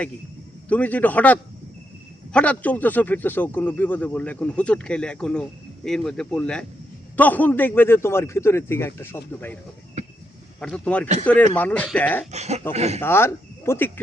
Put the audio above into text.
কি তুমি যদি হঠাৎ হঠাৎ চলতেছো ফিরতেছো, কোনো বিপদে পড়লে, কোনো হোঁচট খেলে, কোনো এর মধ্যে পড়লে, তখন দেখবে যে তোমার ভিতরের থেকে একটা শব্দ বাইর হবে। অর্থাৎ তোমার ভিতরের মানুষটা তখন তার প্রতিক্রিয়া।